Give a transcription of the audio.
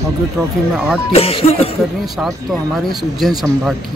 Hockey trophy में 8 टीमें शिरकत कर रही हैं, 7 तो हमारे इस उज्जैन संभाग की।